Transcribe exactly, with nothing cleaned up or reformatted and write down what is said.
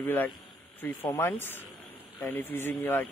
Maybe like three four months. And if using like